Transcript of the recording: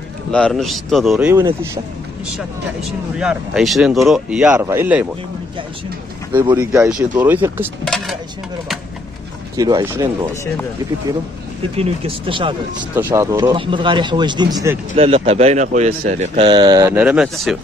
Larnj 6 duru. I wina ticcat? Ticcat tegga 20 duru i rebɛa. 20 duru i rebɛa. I llimun? Llimun igga 20 duru. Llimun igga 20 duru. I tiqqest? Kilu 20 duru. Kilu 20 duru. 20 duru. I pipinu? Pipinu igga 16 duru. 16 duru. Muḥemmed, ɣari ḥwayej d imezdagen. La, la, qa bayen a xuya Ssahli, qa nra ma tessiwel.